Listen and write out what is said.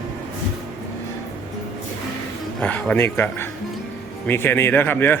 วันนี้ก็ มีแค่นี้นะครับเดี๋ยว